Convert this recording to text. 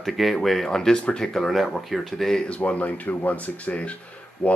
The gateway on this particular network here today is 192.168.1.